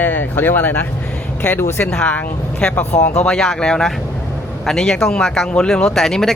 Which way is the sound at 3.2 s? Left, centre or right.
Centre.